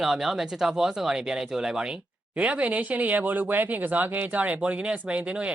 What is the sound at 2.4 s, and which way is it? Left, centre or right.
Speech, right.